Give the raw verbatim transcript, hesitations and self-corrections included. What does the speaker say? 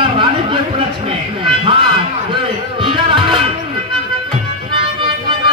रानी के उपलक्ष्य में। हाँ, ये पूजा रानी।